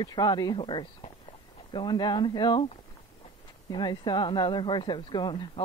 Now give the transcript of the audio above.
Trotty horse going downhill. You might saw another horse that was going a